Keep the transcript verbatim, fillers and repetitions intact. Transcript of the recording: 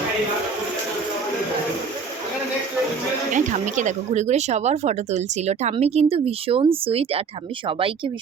এখানে ঠাম্মিকে দেখো ঘুরে ঘুরে সবার ফটো তুলছিল। ঠাম্মি কিন্তু ভীষণ সুইট, আর ঠাম্মি সবাইকে।